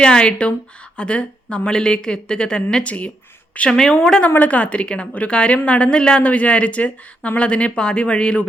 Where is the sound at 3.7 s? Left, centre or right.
Centre.